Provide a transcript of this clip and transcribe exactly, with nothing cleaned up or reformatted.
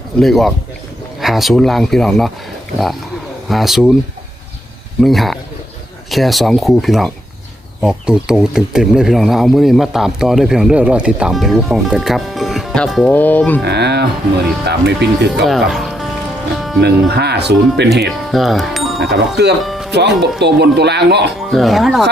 เลขออก หาศูนย์ลางพี่น้องเนาะอ่า หาศูนย์ หนึ่งหา แค่สองคู่พี่น้อง ออกตรงๆเต็มๆเลยพี่น้องนะเอามื้อนี้มาตามต่อได้พี่น้องเด้อรอติดตามไปพร้อมกันครับ ครับผม อ้าวเมื่อนี้ตามไม่พินคือเก่าครับ หนึ่งห้าศูนย์เป็นเหตุ อ่า นะครับว่าเกือบสองตัวบนตัวล่างเนาะ อ่า มันออก